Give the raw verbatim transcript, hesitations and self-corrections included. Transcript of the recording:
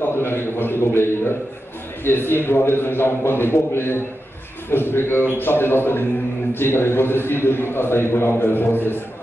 Toată lumea cred că folosește Google Editor. E simplu, aveți deja un cont de Google, nu știu, cred că șaptezeci la sută din cei care folosesc feed-uri, asta e programul care îl folosesc.